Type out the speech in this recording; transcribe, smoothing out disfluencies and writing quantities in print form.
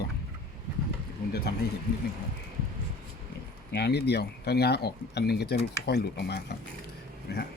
ผมจะทำให้เห็นนิดนึงครับ ง้างนิดเดียว ถ้าง้างออกอันนึงก็จะค่อยๆหลุดออกมาครับ เห็นไหมฮะ